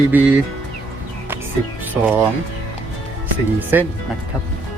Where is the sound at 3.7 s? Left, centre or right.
Centre.